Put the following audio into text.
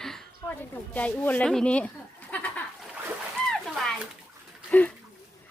พ่อจะถูกใจอ้วนแล้วทีนี้ สบาย